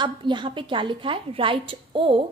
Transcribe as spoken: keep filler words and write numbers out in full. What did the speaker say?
अब यहाँ पे क्या लिखा है, राइट ओ।